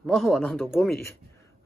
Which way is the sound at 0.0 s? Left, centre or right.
Centre.